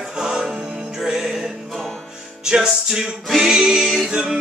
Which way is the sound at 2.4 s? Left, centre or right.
Centre.